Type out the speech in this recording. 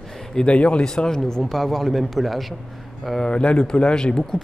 Et d'ailleurs, les singes ne vont pas avoir le même pelage. Là, le pelage est beaucoup